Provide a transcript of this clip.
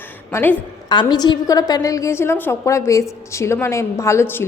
মানে আমি যে কটা প্যান্ডেল গিয়েছিলাম সব কটা বেস্ট ছিল, মানে ভালো ছিল।